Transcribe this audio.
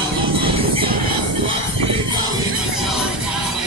(no speech)